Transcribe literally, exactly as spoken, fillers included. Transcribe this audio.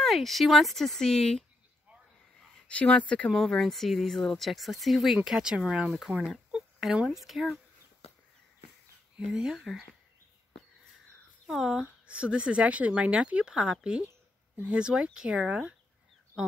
Hi. She wants to see, she wants to come over and see these little chicks. Let's see if we can catch them around the corner. Oh, I don't want to scare them. Here they are. Oh, so this is actually my nephew Poppy and his wife Kara.